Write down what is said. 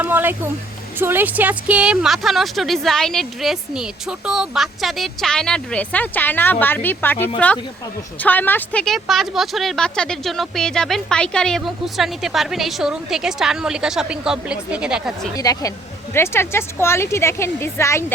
আসসালামু আলাইকুম। চলে এসেছি আজকে মাথা নষ্ট ডিজাইনের ড্রেস নিয়ে, ছোট বাচ্চাদের চায়না ড্রেস। হ্যাঁ, China Barbie party frock, 6 মাস থেকে 5 বছরের বাচ্চাদের জন্য পেয়ে যাবেন। পাইকারি এবং খুচরা নিতে পারবেন এই শোরুম থেকে, eastern Mallika shopping complex থেকে দেখাচ্ছি। দেখেন ড্রেসটার জাস্ট কোয়ালিটি দেখেন, ডিজাইন।